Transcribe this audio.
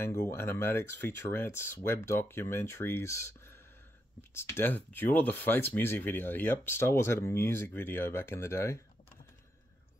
Angle animatics, featurettes, web documentaries, Duel of the Fates music video. Yep, Star Wars had a music video back in the day.